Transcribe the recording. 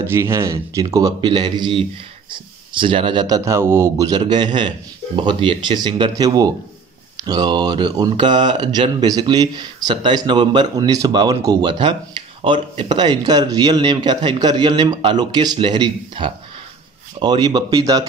जी हैं, जिनको बप्पी लहरी जी से जाना जाता था, वो गुजर गए हैं। बहुत ही अच्छे सिंगर थे वो। और उनका जन्म बेसिकली 27 नवंबर 1952 को हुआ था। और पता है इनका रियल नेम क्या था? इनका रियल नेम आलोकेश लहरी था। और ये बप्पी दा।